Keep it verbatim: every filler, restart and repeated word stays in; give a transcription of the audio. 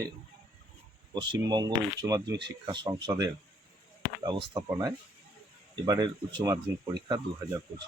পশ্চিমবঙ্গ উচ্চ মাধ্যমিক শিক্ষা সংসদের ব্যবস্থাপনায় এবারের উচ্চ মাধ্যমিক পরীক্ষা দু হাজার পঁচিশ।